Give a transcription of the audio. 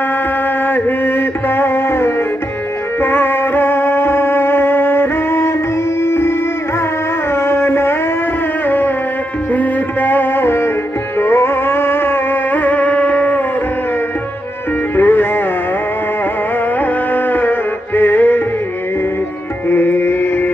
Anahita.